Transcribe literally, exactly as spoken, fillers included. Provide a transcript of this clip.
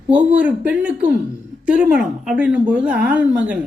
ஒவ்வொரு பெண்ணுக்கும் திருமணம் அப்படின்னும் பொழுது ஆண் மகன்.